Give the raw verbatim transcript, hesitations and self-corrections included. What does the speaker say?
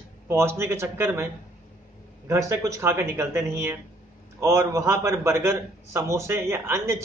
पहुंचने के चक्कर में घर से कुछ खा कर निकलते नहीं हैं और वहाँ पर बर्गर, समोसे या अन्य।